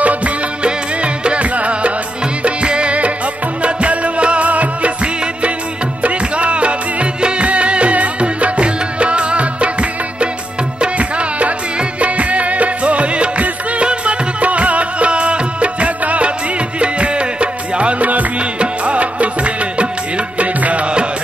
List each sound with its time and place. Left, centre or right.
0.0 s music: right
0.7 s music: right